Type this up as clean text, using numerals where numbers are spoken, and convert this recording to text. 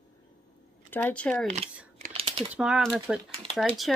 Dried cherries. So tomorrow I'm going to put dried cherries.